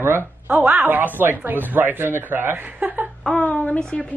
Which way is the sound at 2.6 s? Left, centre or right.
Right.